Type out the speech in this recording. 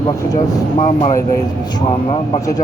Bakacağız. Marmaray'dayız biz şu anda. Bakacağız.